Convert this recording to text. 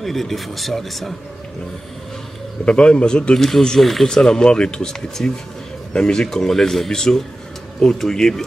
Il est défenseur de ça. Papa Wemba, so tobi tozonga, tosala mwa rétrospective na musique congolaise na biso oyo toyebi.